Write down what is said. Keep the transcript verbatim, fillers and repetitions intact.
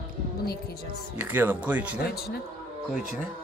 Bunu yıkayacağız. Yıkayalım. Koy içine. Koy içine. Koy içine.